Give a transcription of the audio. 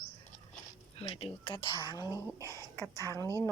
มาดูกระถางนี้ กระถางนี้